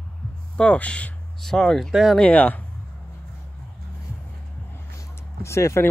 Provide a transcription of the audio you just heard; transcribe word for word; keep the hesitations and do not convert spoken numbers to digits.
Bosh. So down here, let's see if anyone.